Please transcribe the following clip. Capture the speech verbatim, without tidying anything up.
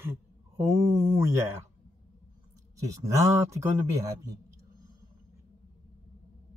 Oh yeah. She's not gonna be happy.